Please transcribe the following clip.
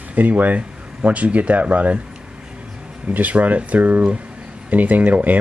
Anyway, once you get that running, you just run it through anything that'll amp.